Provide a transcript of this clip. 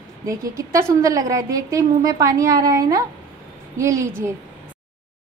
देखिए कितना सुंदर लग रहा है, देखते ही मुंह में पानी आ रहा है ना। ये लीजिए।